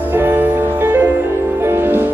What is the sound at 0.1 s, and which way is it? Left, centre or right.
Music, right.